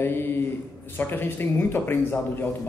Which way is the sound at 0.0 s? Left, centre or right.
Left.